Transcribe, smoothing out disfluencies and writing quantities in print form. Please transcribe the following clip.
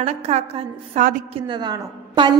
കണക്കാക്കാൻ സാധിക്കുന്നതാണോ?